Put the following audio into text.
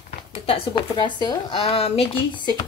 Letak serbuk perasa, Maggi.